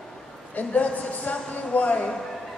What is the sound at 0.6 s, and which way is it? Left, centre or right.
Speech, left.